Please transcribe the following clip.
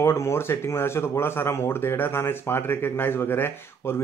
Mode setting में जाशो तो बड़ा सारा मोड देड़ा थाने, स्मार्ट रिकॉग्नाइज वगैरह और।